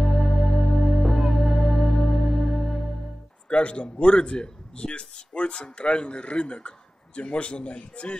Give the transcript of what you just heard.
В каждом городе есть свой центральный рынок, где можно найти.